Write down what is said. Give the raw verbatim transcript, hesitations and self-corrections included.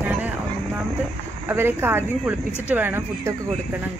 ഞാൻ ഒന്നാമത് അവരൊക്കെ ആദ്യം കുളിപ്പിച്ചിട്ട് വേണം ഫുഡൊക്കെ കൊടുക്കണം.